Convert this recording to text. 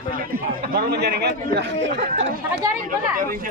Baru menjaring, kan? Nakajaring pula.